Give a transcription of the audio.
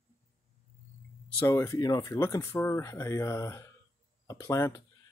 So if you know, if you're looking for a plant